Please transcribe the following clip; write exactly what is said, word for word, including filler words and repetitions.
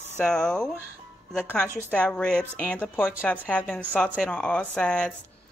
So the country style ribs and the pork chops have been sauteed on all sides.